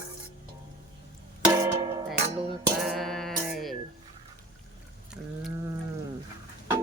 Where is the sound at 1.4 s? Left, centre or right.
Centre.